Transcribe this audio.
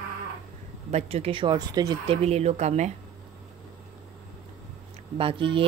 बच्चों के शॉर्ट्स तो जितने भी ले लो कम है। बाकी ये।